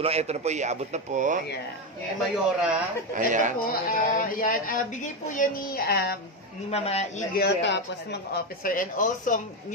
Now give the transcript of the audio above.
Ito na po, iabot na po. Ayan. Mayora. Ayan. Ito po, ayan, bigay po yan ni Mama Eagle, tapos mga officer, and also